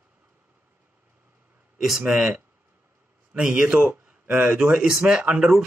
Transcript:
इसमें नहीं, ये तो जो है इसमें अंडर रूट।